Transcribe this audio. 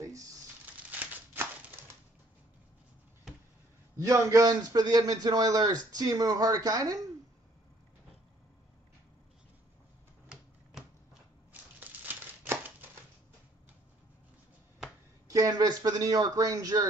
Base. Young Guns for the Edmonton Oilers, Teemu Hartikainen. Canvas for the New York Rangers,